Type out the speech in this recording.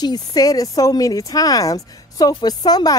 She said it so many times. So for somebody